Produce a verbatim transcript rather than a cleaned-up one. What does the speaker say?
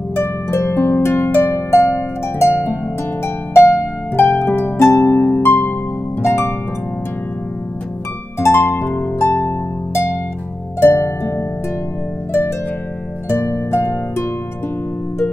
(no speech)